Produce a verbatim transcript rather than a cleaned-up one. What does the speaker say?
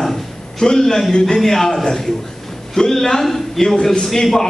كلن يدني آدخيوخ كلن يوخل سقيفة.